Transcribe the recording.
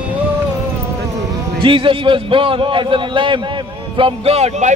Jesus was born as a lamb from God.